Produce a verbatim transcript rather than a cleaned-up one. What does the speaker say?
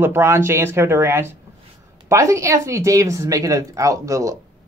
LeBron James, Kevin Durant. But I think Anthony Davis is making it out the.